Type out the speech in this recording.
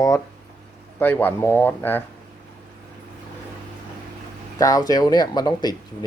ส ไต้หวันมอสนะ กาวเจลเนี่ยมันต้องติดอยู่